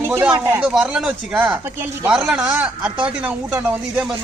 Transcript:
அவங்க வந்து வரலன்னு வச்சுக்க, வரலனா அடுத்த வாட்டி நான் ஊட்டாண்ட வந்து இதே மாதிரி.